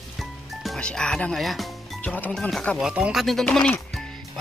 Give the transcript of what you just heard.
Masih ada nggak ya? Coba teman-teman, kakak bawa tongkat nih teman-teman nih.